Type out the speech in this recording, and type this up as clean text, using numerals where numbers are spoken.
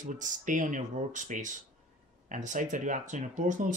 would stay on your workspace, and the sites that you access on your personal